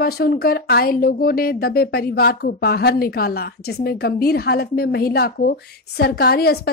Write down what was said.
सुनकर आए लोगों ने दबे परिवार को बाहर निकाला, जिसमें गंभीर हालत में महिला को सरकारी अस्पताल।